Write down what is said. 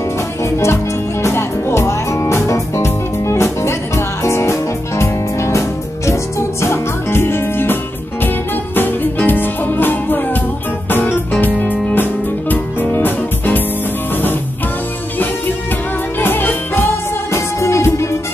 Playing doctor with that boy. You better not. Just until I'll give you anything in this whole wide world. Mommy will give you money for Sunday school.